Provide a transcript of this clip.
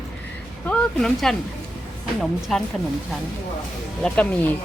โอ้ขนมชั้น ขนมชั้น ขนมชั้น แล้วก็มี